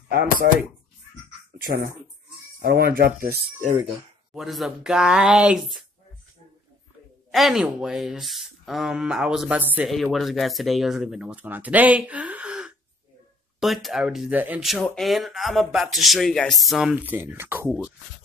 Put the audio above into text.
I'm sorry. I don't want to drop this. There we go. What is up, guys? Anyways, I was about to say, hey, what is up, guys, today? You guys don't even know what's going on today. But I already did the intro, and I'm about to show you guys something cool.